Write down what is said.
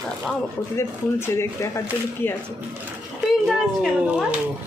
বাবা, প্রতিদেব খুলছে, দেখার জন্য কি আছে। তুই ইন্টারেস্ট কেন তোমার?